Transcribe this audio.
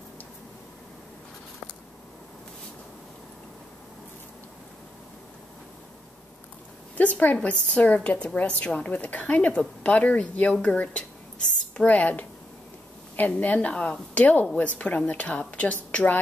This bread was served at the restaurant with a kind of a butter yogurt spread, and then dill was put on the top, just dry.